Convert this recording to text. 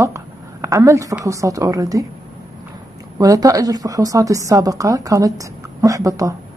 عملت فحوصات already، ونتائج الفحوصات السابقة كانت محبطة.